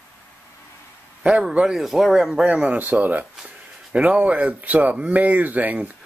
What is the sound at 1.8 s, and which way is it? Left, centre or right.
Speech, centre.